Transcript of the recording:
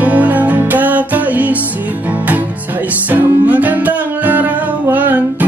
Unang kakaisip sa isang magandang larawan.